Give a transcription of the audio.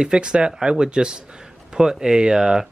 To fix that, I would just put a